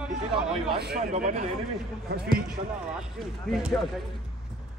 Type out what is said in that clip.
You see that all you want, son, we're winning anyway. Done that last game.